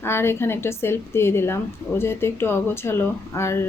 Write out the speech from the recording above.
আর এখানে একটা সেলফ দিয়ে দিলাম। ও যেহেতু একটু অগোছালো আর।